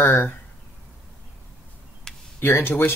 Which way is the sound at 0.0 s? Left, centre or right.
Left.